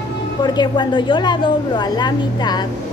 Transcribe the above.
Porque cuando yo la doblo a la mitad,